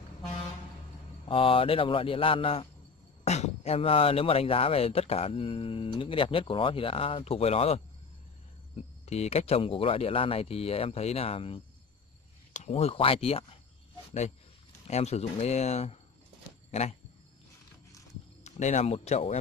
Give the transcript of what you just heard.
Đây là một loại địa lan. Em nếu mà đánh giá về tất cả những cái đẹp nhất của nó thì đã thuộc về nó rồi. Thì cách trồng của cái loại địa lan này thì em thấy là cũng hơi khoai tí ạ. Đây, em sử dụng cái này. Đây là một chậu em.